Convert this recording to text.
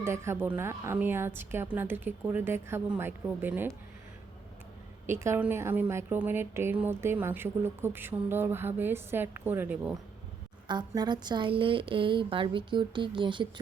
দেখাবো না, আমি আজকে আপনাদেরকে করে দেখাবো মাইক্রোওভেনে। এই কারণে আমি মাইক্রোওভেনের ট্রের মধ্যে মাংসগুলো খুব সুন্দরভাবে সেট করে নেব। আপনারা চাইলে এই বারবিকিউটি গ্যাসের।